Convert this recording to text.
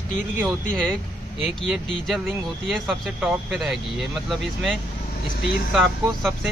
Steel की होती है एक ये डीजल रिंग होती है, सबसे टॉप पे रहेगी ये, मतलब इसमें स्टील आपको सबसे।